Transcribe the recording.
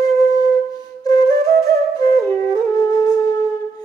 (no speech)